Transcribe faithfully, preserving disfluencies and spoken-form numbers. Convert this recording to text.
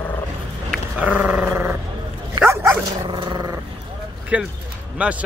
كلب ما شاء.